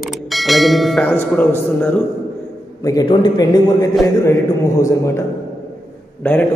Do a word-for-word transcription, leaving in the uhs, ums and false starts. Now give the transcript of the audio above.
అలాగే మీకు ఫ్యాన్స్ కూడా వస్తున్నారు. మీకు ఎటువంటి పెండింగ్ వర్క్ అయితే లేదు. Ready to move house అనమాట. డైరెక్ట్.